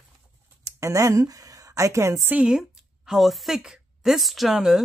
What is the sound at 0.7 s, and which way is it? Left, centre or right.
A woman's voice, right.